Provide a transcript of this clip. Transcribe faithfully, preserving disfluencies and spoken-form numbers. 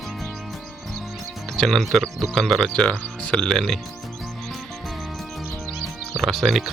त्याच्यानंतर दुकानदाराच्या सल्ल्याने रासायनिक.